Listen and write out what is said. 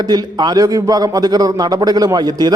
ആരോഗ്യ വിഭാഗം അധികൃതർ നടപടികളുമായി എത്തിയത്.